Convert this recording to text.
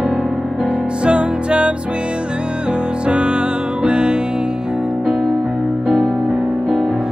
Sometimes we lose our way.